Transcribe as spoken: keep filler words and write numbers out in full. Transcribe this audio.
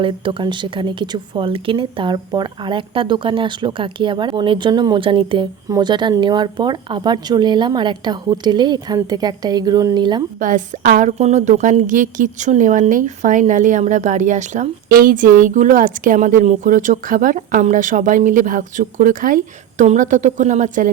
ফলের দোকান, সেখানে কিছু ফল কিনে তারপর আর একটা দোকানে আসলো কাকি আবার বোনের জন্য মোজা নিতে। মোজাটা নেওয়ার পর আবার চলে এলাম আর একটা হোটেলে, এখান থেকে একটা এগরোল নিলাম। বাস, আর কোনো দোকান গিয়ে কিচ্ছু নেওয়ার নেই। ফাইনালি আমরা বাড়ি আসলাম। এই যে এইগুলো আজকে আমাদের মুখরোচক খাবার, আমরা সবাই মিলে ভাগচুক করে খাই। তোমরা ততক্ষণ আমার চ্যানেল।